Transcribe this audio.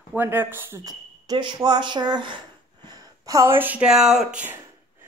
Windex the dishwasher, polished out.